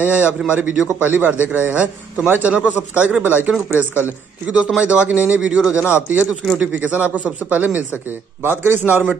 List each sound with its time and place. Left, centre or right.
0.0 s a man's voice: right